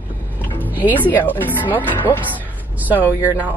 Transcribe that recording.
Hazy out and smoky. Whoops. So you're not